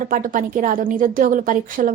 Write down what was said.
పాటు పనికిరాదు. నిరుద్యోగులు పరీక్షల.